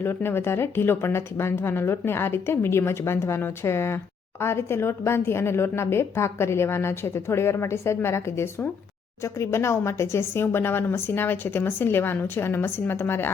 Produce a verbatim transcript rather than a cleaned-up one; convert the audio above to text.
લોટને વધારે ઢીલો પણ નથી બાંધવાનો, લોટને આ રીતે મીડિયમ જ બાંધવાનો છે. આ રીતે લોટ બાંધી અને લોટના બે ભાગ કરી લેવાના છે. તો થોડી વાર માટે સાઈડમાં રાખી દેશું. ચકરી બનાવવા માટે જે સેવ બનાવવાનું મશીન આવે છે તે મશીન લેવાનું છે અને મશીનમાં તમારે.